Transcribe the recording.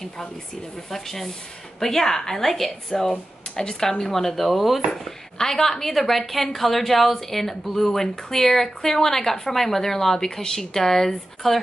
Can probably see the reflection, but yeah, I like it. So I just got me one of those. I got me the Redken color gels in blue and clear. Clear one I got from my mother-in-law because she does color.